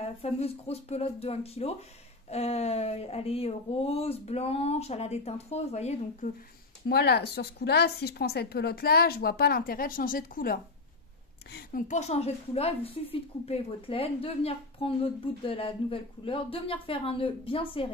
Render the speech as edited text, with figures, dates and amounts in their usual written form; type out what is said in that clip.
La fameuse grosse pelote de 1 kg, elle est rose, blanche, elle a des teintes roses, vous voyez. Donc moi, là, sur ce coup-là, si je prends cette pelote-là, je vois pas l'intérêt de changer de couleur. Donc pour changer de couleur, il vous suffit de couper votre laine, de venir prendre l'autre bout de la nouvelle couleur, de venir faire un nœud bien serré.